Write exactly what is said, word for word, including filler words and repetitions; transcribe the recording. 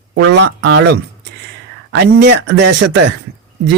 ഉള്ള ആളും അന്യദേശത്ത്.